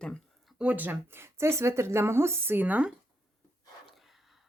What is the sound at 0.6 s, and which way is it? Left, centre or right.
Speech, right.